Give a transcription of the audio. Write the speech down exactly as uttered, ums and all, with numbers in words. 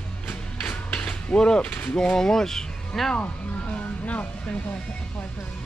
What up? You going on lunch? No. Um, no, it's been until I apply for.